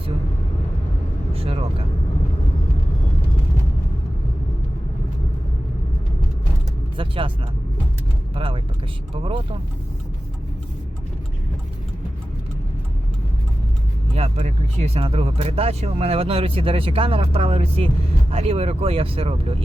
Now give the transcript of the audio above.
Широка. Завчасно правий показчик повороту. Я переключився на другу передачу. У мене в одній руці, до речі, камера в правій руці, а лівою рукою я все роблю.